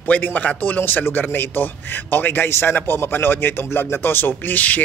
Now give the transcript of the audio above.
Pwedeng makatulong sa lugar na ito. Okay guys, sana po mapanood nyo itong vlog na to. So please share.